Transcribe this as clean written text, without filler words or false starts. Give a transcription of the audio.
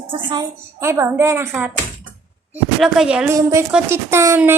Subscribe ให้ผมด้วยนะครับ แล้วก็อย่าลืมไปกดติดตามใน